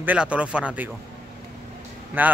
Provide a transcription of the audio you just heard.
A todos los fanáticos. Nada.